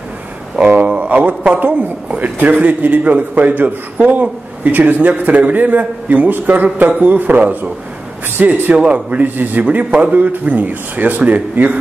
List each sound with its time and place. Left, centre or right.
0.8 s a man's voice: right
8.7 s a man's voice: right